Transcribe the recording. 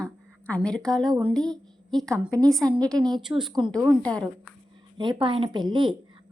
అమెరికాలో ఉండి ఈ కంపెనీస్ అన్నిటినీ చూసుకుంటూ ఉంటారు. రేపు ఆయన పెళ్ళి.